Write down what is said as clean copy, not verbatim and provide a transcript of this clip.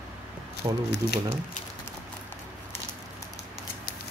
Follow will do for now.